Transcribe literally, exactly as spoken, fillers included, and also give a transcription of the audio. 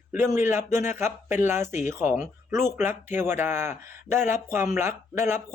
เรื่องลี้ลับด้วยนะครับ เป็นราศีของลูกรักเทวดา ได้รับความรักได้รับ